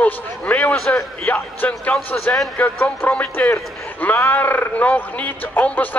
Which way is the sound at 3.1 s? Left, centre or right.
Centre.